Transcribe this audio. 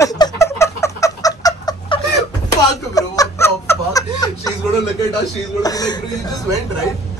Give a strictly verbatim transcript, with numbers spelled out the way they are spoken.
Fuck, bro, what the fuck? She's gonna look at us, she's gonna be like, bro, you just went, right?